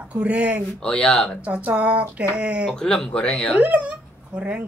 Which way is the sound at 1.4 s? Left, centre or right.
Right.